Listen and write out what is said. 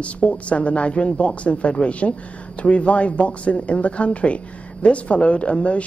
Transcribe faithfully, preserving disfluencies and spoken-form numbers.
Sports and the Nigerian Boxing Federation to revive boxing in the country. This followed a motion.